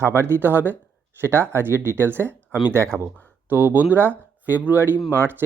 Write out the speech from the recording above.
খাবার দিতে হবে সেটা আজকের ডিটেলসে আমি দেখাবো। তো বন্ধুরা, ফেব্রুয়ারি মার্চে।